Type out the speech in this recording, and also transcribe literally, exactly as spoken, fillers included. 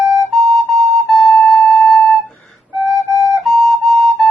(no speech)